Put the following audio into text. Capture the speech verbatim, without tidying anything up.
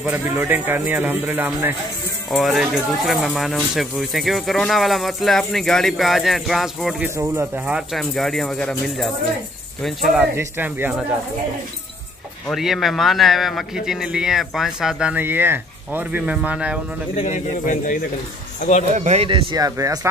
पर अभी लोडिंग करनी है अल्हम्दुलिल्लाह हमने। और जो दूसरे मेहमान हैं उनसे पूछते हैं, क्योंकि कोरोना वाला मसला है, अपनी गाड़ी पे आ जाएं, ट्रांसपोर्ट की सहूलत है, हर टाइम गाड़ियाँ वगैरह मिल जाती हैं। तो इंशाल्लाह आप जिस टाइम भी आना चाहते हो। और ये मेहमान आए हुए मक्खी चीनी लिए हैं, पाँच सात दाने ये हैं, और भी मेहमान आए उन्होंने भी लिए। भाई देसी आप है।